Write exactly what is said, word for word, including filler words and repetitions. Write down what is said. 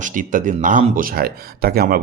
ইত্যাদির নাম বোঝায়, তাকে আমরা।